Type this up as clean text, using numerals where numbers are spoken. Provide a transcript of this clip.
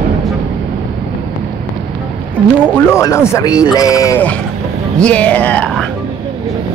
Inuulo lang sarili. Yeah!